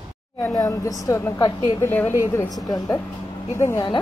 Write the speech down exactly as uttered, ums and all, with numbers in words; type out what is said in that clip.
ഞാൻ ജസ്റ്റ് ഒന്ന് കട്ട് ചെയ്ത് ലെവൽ ചെയ്ത് വെച്ചിട്ടുണ്ട്. ഇത് ഞാൻ.